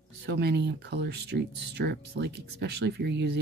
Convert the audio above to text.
So many of Color Street strips, like especially if you're using